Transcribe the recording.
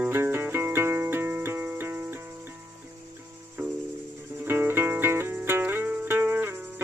(no speech)